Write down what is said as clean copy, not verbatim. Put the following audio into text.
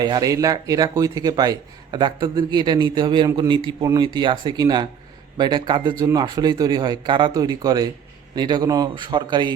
আর এরা কই থেকে পায়? আর ডাক্তারদেরকে এটা নিতে হবে এরকম কোনো নীতি প্রণীতি আছে কি না, বা এটা কাদের জন্য আসলেই তৈরি হয়, কারা তৈরি করে, মানে এটা কোনো সরকারি।